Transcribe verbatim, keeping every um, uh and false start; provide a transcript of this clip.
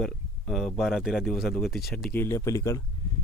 अ, बारा तेरा दिवस अगोदर ती छाटणी केली आहे पलीकड.